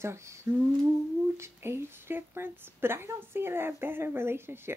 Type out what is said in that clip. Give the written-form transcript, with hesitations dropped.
A huge age difference, but I don't see it as a better relationship.